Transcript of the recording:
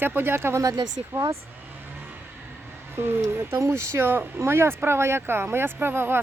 Ця подяка, вона для всіх вас. Тому що моя справа яка? Моя справа вас.